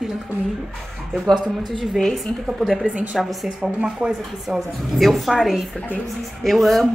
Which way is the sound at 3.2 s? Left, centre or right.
Centre.